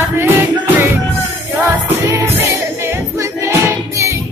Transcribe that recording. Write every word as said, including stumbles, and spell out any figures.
Victory. Your spirit lives within me.